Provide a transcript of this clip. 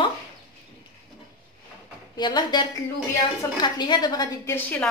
يلاه دارت اللوبيا تسلقات ليها، دابا غادي دير شي.